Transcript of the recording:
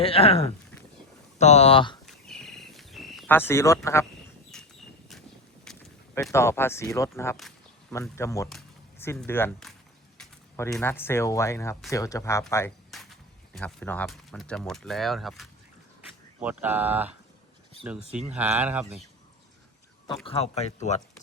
ต่อ ภาษีรถนะครับ ไปต่อภาษีรถนะครับ มันจะหมดสิ้นเดือน พอดีนัดเซลล์ไว้นะครับ เซลล์จะพาไป นะครับพี่น้องครับ มันจะหมดแล้วนะครับ หมด1 สิงหานะครับนี่ ต้องเข้าไปตรวจ